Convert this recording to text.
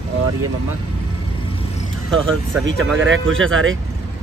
और ये मम्मा, और सभी चमक रहे हैं, खुश है सारे।